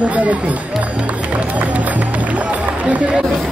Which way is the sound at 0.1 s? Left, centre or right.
Right.